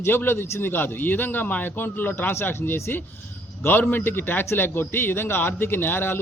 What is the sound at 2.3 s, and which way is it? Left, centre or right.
A man's voice, left.